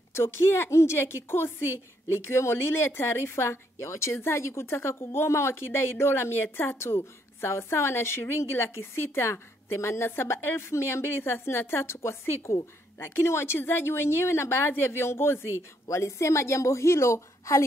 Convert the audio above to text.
Tokea nje ya kikosi, likiwemo lile ya taarifa ya wachezaji kutaka kugoma wakidai dola 300 sawasawa na shilingi 687,233 kwa siku, lakini wachezaji wenyewe na baadhi ya viongozi walisema jambo hilo hali.